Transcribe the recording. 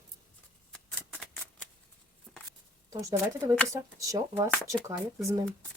Тож, давайте дивитися, що вас чекає з ним.